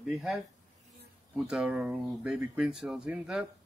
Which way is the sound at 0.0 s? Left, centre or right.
Centre.